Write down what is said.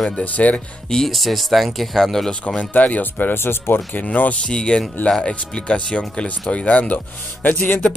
De ser y se están quejando en los comentarios, pero eso es porque no siguen la explicación que les estoy dando. El siguiente